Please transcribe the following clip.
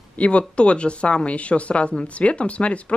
И вот тот же самый еще с разным цветом. Смотрите,